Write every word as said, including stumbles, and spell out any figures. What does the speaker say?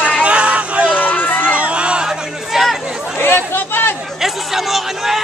Makalunus ya! Makalunus ya, bilis. Yes, open! Jesus ya mo, ano e?